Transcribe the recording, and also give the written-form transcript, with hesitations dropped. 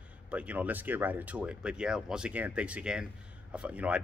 But, you know, let's get right into it. But yeah, once again, thanks again. You know, I